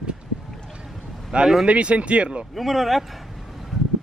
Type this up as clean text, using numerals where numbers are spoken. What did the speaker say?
Dai, non devi sentirlo. Numero rep.